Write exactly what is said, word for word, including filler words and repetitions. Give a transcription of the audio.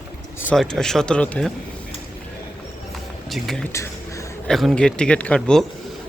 ছয়টা সতেরোতে যে গেট, এখন গেট টিকিট কাটবো।